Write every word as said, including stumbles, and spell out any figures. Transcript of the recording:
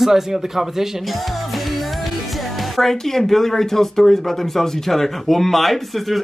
Slicing up the competition. Frankie and Billy Ray tell stories about themselves to each other. Well, my sisters